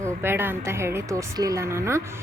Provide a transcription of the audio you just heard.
ಬೇಡ ಅಂತ ಹೇಳಿ ತೋರಿಸ್ಲಿಲ್ಲ ನಾನು.